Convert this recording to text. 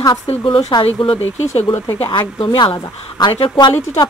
Half সিল্কগুলো শাড়িগুলো দেখি সেগুলো থেকে একদমই আলাদা। আর এটার কোয়ালিটিটা।